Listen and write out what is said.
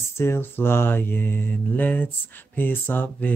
Still flying, let's peace up.